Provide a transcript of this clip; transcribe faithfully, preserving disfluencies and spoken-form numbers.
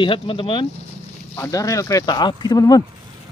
Lihat teman-teman, ada rel kereta api teman-teman.